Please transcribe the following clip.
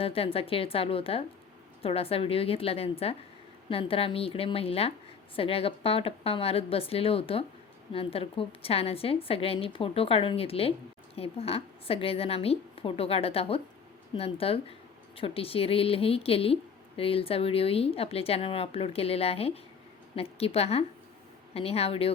त्यांचा खेळ चालू होता, थोडासा व्हिडिओ घेतला त्यांचा. नंतर आम्ही इकडे महिला सगळ्या गप्पा टप्पा मारत बसलेलो होतो. नंतर खूप छान असे सगळ्यांनी फोटो काढून घेतले. हे पहा, सगळेजण आम्ही फोटो काढत आहोत. नंतर छोटीशी रीलही केली. रीलचा व्हिडिओही आपल्या चॅनलवर अपलोड केलेला आहे, नक्की पहा. आणि हा व्हिडिओ.